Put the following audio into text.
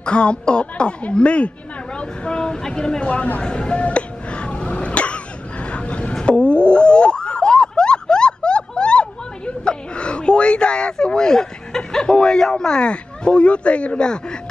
Come up on me. I get my robes from, I get them at Walmart. Ooh. Who you dancing with? Who in your mind? Who you thinking about?